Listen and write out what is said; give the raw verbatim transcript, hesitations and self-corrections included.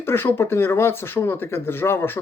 Прийшов потренуватися, що воно таке держава, що.